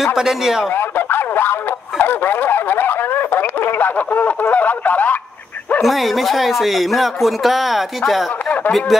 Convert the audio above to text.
คือประเด็นเดียว ไม่ใช่สิเมื่อคุณกล้าที่จะบิดเบือน